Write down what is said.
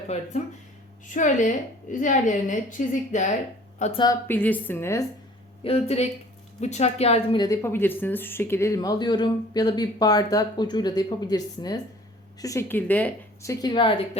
Yapardım. Şöyle üzerlerine çizikler atabilirsiniz. Ya da direkt bıçak yardımıyla da yapabilirsiniz. Şu şekilde elime alıyorum. Ya da bir bardak ucuyla da yapabilirsiniz. Şu şekilde şekil verdikten